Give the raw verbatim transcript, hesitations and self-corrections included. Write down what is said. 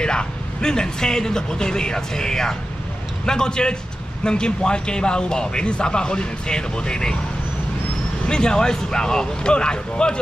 啦，恁连青恁都无得买啦，青啊！咱讲这个两斤半的鸡肉有无？卖恁三百箍，恁连青都无得买。恁听我意思啦吼，好来，我就。